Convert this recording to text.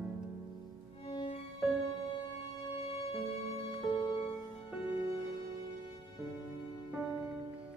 (no speech)